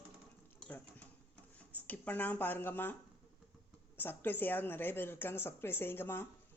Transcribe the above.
Skip பண்ணாமல் பாருங்கம்மா. Subscribe செய்யாத நிறைய பேர் இருக்காங்க, சப்ஸ்கிரைப் செய்யுங்கம்மா.